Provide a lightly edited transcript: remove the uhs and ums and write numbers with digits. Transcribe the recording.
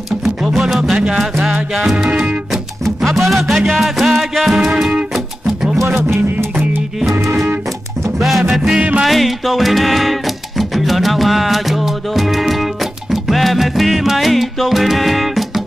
Bobolo gaja gaja, abolo gaja gaja, bobolo gidigidi. Gbẹ̀mẹ̀ fi máa ń tòwé nẹ́, ìlọ́nà wá jòdò. Gbẹ̀mẹ̀ fi máa ń tòwé nẹ́.